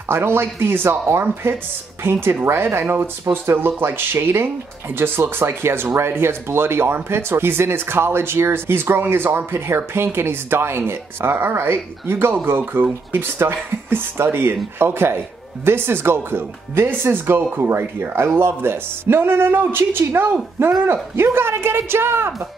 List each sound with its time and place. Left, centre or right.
0.1 s speech: right